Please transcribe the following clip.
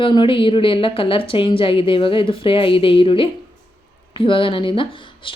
ಇವಾಗ ನೋಡಿ, ಈರುಳ್ಳಿ ಎಲ್ಲ ಕಲರ್ ಚೇಂಜ್ ಆಗಿದೆ. ಇವಾಗ ಇದು ಫ್ರೈ ಆಗಿದೆ ಈರುಳ್ಳಿ. ಇವಾಗ ನಾನಿದನ್ನ